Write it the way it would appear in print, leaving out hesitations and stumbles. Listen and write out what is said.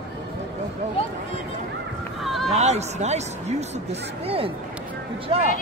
Go, go, go. Nice, nice use of the spin. Good job.